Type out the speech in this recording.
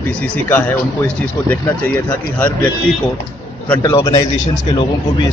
PCC का है, उनको इस चीज़ को देखना चाहिए था कि हर व्यक्ति को, फ्रंटल ऑर्गेनाइजेशंस के लोगों को भी।